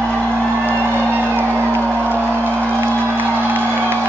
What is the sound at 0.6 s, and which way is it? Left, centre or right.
Music, right.